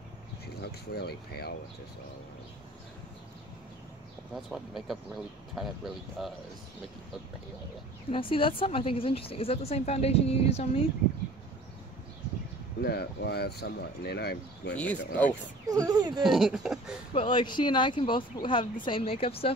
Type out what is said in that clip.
She looks really pale with this all on. Well, that's what makeup really kind of really does. Make you look pale. Now see, that's something I think is interesting. Is that the same foundation you used on me? No, well, somewhat. And then I went with the He used orange. both. He did. But like, she and I can both have the same makeup stuff.